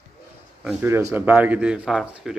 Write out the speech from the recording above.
Mana ko'ryapsizlar, bargidagi farqni ko'ryapsizlar.